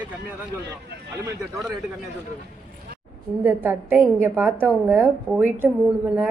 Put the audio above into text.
கம்மியாக தான் சொல்கிறோம். அலுமினியம் தட்டோட ரேட்டு கம்மியாக சொல்கிறோம். இந்த தட்டை இங்கே பார்த்தவங்க போயிட்டு 3 மணி நேரம்.